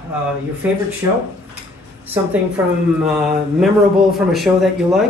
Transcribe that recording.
Your favorite show? Something from memorable from a show that you like.